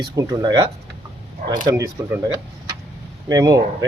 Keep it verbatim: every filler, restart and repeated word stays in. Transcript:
తీసుకుంటుండగా లంచం తీసుకుంటుండగా మేము.